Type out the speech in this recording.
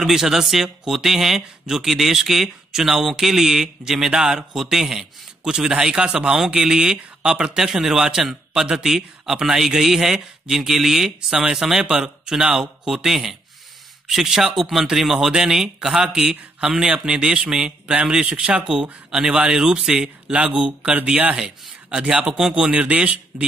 भी सदस्य होते हैं जो कि देश के चुनावों के लिए जिम्मेदार होते हैं। कुछ विधायिका सभाओं के लिए अप्रत्यक्ष निर्वाचन पद्धति अपनाई गई है, जिनके लिए समय समय पर चुनाव होते हैं। शिक्षा उप मंत्री महोदय ने कहा कि हमने अपने देश में प्राइमरी शिक्षा को अनिवार्य रूप से लागू कर दिया है। अध्यापकों को निर्देश।